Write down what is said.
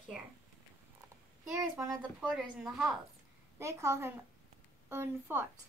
Here. Here is one of the porters in the halls. They call him Unfort.